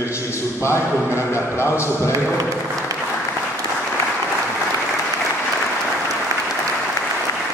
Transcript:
Sul palco, un grande applauso, prego.